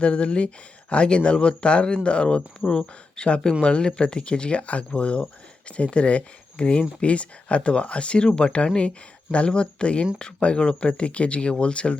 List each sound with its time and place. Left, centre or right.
0.0 s speech: left